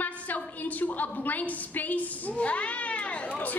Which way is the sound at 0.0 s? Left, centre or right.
Left.